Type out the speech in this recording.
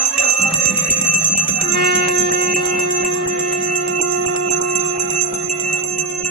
(no speech)